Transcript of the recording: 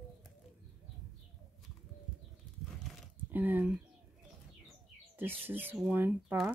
And then this is one box.